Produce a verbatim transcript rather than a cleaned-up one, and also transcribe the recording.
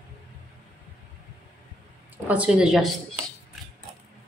What's with the Justice?